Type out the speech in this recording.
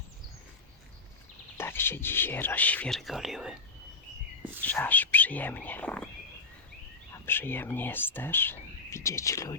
Tak się dzisiaj rozświergoliły, że aż przyjemnie. A przyjemnie jest też widzieć ludzi.